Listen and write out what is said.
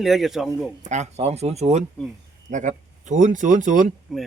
เหลืออยู่สองดวง อ่ะ200 อืม แล้วก็000